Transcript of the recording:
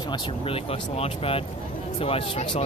Unless you're really close to the launch pad. So I just start.